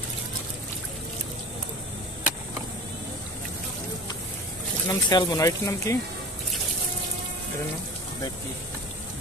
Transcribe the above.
এটার নাম স্যালমন। আর এটার নাম কি? এটার নাম? ভেটকি।